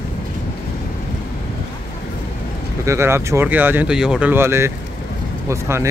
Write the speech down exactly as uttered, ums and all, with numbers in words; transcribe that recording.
क्योंकि अगर आप छोड़ के आ जाएं तो ये होटल वाले उस खाने।